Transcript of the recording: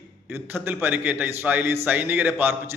യുദ്ധത്തിൽ പരിക്കേറ്റ ഇസ്രായേലി സൈനികരെ പാർപ്പിച്ചിരിക്കുന്ന.